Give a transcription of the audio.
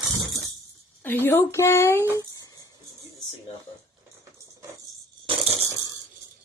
Are you okay? You didn't see nothing.